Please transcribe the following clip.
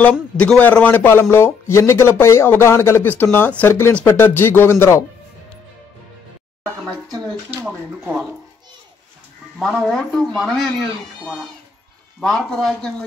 దిగువ ఎర్రవానిపాలెంలో ఎన్నికలపై అవగాహన కల్పిస్తున్న circle inspector G Govindarao. నచ్చిన వ్యక్తిని మనం ఎన్నుకోవాలి. మన ఓటు మనమే వినియోగించుకోవాలి. భారత రాజ్యాంగం.